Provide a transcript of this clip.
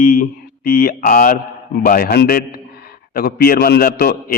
TR by 100। দেখো, P এর মান যত।